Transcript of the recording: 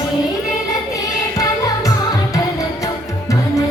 తేనెల తేటల మాటలతో మన.